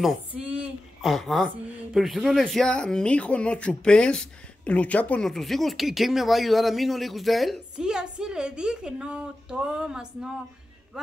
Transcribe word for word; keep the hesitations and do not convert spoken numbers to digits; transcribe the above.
No. Sí. Ajá. Sí. Pero usted no le decía, mi hijo, no chupes, lucha por nuestros hijos, ¿quién me va a ayudar a mí? ¿No le dijo usted a él? Sí, así le dije, no tomas, no.